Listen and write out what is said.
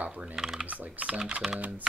Proper names like sentence.